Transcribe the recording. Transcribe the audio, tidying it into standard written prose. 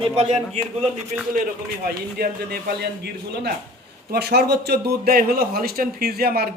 নেপালিয়ান গিরগুলো নিপিলগুলো এরকমই হয়। ইন্ডিয়ান যে নেপালিয়ান গিরগুলো না, তোমার সর্বোচ্চ দুধ দেয় হলো হলস্টাইন ফ্রিজিয়ান আর।